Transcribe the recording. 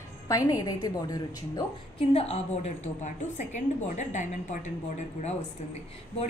పైన ఏదైతే బార్డర్ వచ్చిందో కింద ఆ బార్డర్తో పాటు second border diamond pattern border కూడా వస్తుంది. బాడీ.